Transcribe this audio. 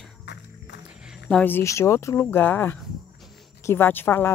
Não existe outro lugar que vá te falar.